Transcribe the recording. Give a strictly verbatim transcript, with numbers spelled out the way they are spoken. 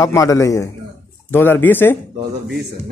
Top model है ये, दो हज़ार बीस है। दो हज़ार बीस है।